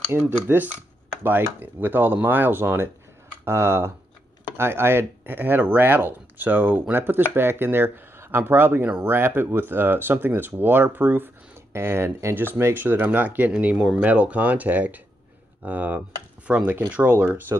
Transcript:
Into this bike with all the miles on it, I had had a rattle. So when I put this back in there, I'm probably going to wrap it with something that's waterproof and just make sure that I'm not getting any more metal contact from the controller so